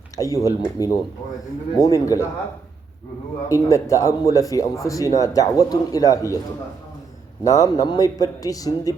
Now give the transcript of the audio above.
ஐயுஹல் முஃமினூன், மூமின்களே, இன்ன தஅம்முல ஃபி அன்ஃபுசினா தஅவத்துன் இலாஹியத்துன், நாம் நம்மை பற்றி சிந்தி